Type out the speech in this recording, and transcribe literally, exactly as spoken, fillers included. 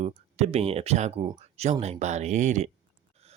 သစ်ပင်ရဲ့အဖျားကိုရောက်နိုင်ပါတယ်တဲ့။